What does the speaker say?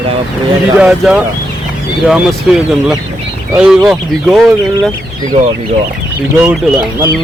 ഗിരിരാജ ഗ്രാമശ്രീ ഒക്കെ ഉണ്ടല്ലേ. അയ്യോ, വിഗോ അല്ലേ? വിഗോ വിഗോ. വിഗോ കിട്ടുള്ള നല്ല.